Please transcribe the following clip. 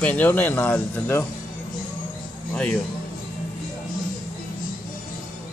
Pneu nem nada, entendeu? Aí, ó.